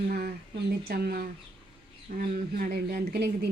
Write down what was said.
ఉండించమ్మా అని అంటున్నాడండి. అందుకని ఇంక.